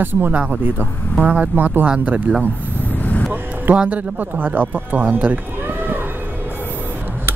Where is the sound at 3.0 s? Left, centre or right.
Left.